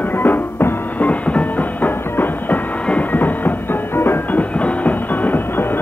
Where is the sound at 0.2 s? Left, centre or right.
Left.